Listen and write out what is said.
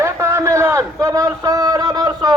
মিলন। তোমার স্বর আমার স্বর।